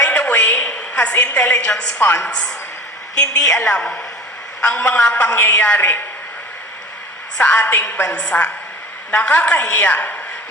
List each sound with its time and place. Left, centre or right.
0.0 s a sound: left
1.7 s a woman's voice: left
3.3 s a woman's voice: left
3.6 s a woman's voice: centre
7.3 s a woman's voice: centre